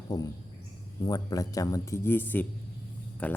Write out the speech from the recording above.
ผม งวดประจำวันที่ 20 กร